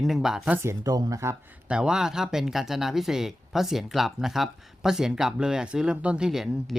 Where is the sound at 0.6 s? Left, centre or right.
Right.